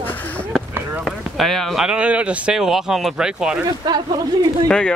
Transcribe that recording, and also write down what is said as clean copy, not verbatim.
Better up there? I don't really know what to say. Walk on the breakwater. There you go.